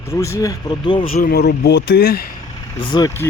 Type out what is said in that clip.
Друзі, продовжуємо роботи з Kia.